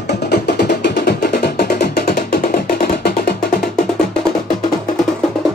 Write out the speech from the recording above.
(no speech)